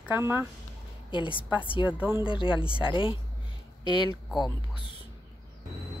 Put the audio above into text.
Cama, el espacio donde realizaré el compost.